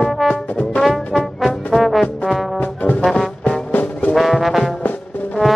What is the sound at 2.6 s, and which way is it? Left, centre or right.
Brass instrument, left.